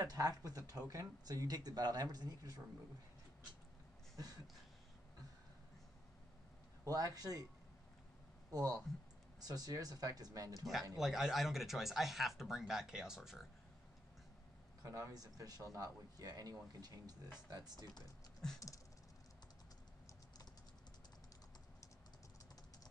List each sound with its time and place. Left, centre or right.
0.0 s speech: right
6.8 s speech: right
8.5 s speech: right
11.0 s speech: centre
14.8 s speech: right